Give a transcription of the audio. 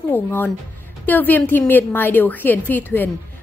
Ngủ ngon. Tiêu Viêm thì miệt mài điều khiển phi thuyền.